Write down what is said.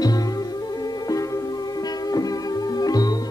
(no speech)